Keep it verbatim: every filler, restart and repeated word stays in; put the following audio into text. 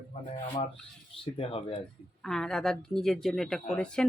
মানে আমার শীতে হবে আর কি। হ্যাঁ, দাদার নিজের জন্য এটা করেছেন।